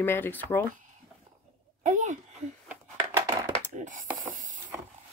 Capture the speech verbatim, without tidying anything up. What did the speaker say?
Magic scroll? Oh, yeah.